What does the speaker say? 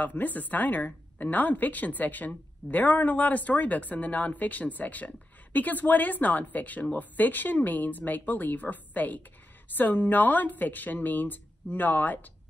Mrs. Steiner, the nonfiction section, there aren't a lot of storybooks in the nonfiction section. Because what is nonfiction? Well, fiction means make-believe or fake. So nonfiction means not